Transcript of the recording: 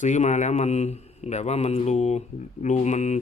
ซื้อมาแล้วมันแบบว่ามันรูมัน